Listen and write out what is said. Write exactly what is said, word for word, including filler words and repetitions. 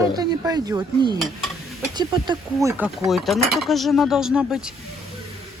Это не пойдет, не. Вот типа такой какой-то. Но только же она должна быть.